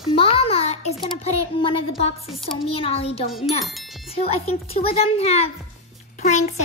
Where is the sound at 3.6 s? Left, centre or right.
Centre.